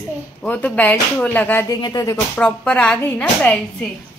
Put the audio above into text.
वो तो बेल्ट हो लगा देंगे तो देखो प्रॉपर आ गई ना बेल्ट से।